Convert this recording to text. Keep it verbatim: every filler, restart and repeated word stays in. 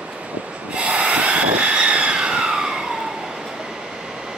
(no speech)